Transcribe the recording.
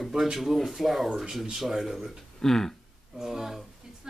A bunch of little flowers inside of it. It's not.